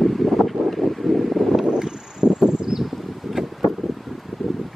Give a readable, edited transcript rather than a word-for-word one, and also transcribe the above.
(no speech)